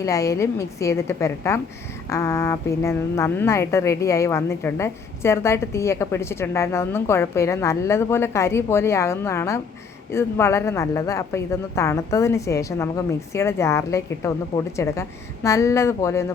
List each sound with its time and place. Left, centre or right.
0.0 s a woman's voice: centre